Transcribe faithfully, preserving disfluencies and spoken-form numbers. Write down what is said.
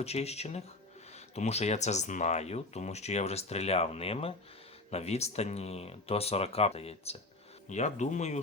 Очищених, тому що я це знаю, тому що я вже стріляв ними на відстані до сорока, здається. Я думаю,